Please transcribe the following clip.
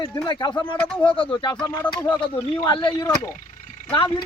ದಿನ ಕೆಲಸ ಮಾಡೋದು ಹೋಗೋದು, ಕೆಲಸ ಮಾಡೋದು ಹೋಗೋದು, ನೀವು ಅಲ್ಲೇ ಇರೋದು, ನಾವು.